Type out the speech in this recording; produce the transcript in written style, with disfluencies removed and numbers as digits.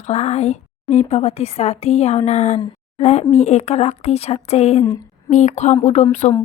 หลาย มีประวัติศาสตร์ที่ยาวนาน และมีเอกลักษณ์ที่ชัดเจน มีความอุดมสม